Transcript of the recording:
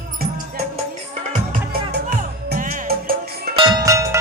হ্যাঁ।